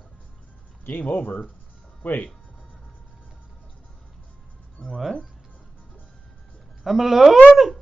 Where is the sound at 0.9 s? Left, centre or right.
Left.